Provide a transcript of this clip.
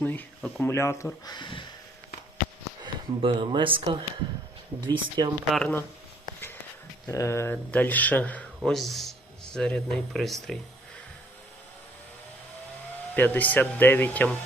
Акумулятор. БМС 200 амперна. Дальше ось зарядний пристрій. 59 ампер.